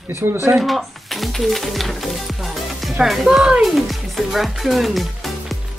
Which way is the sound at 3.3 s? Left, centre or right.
Centre.